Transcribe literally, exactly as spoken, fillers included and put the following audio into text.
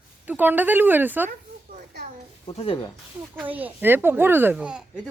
তুই কন্ডা দিলি হয়েছ? কোথায় যাবে? এ পুকুরে যাব। এই।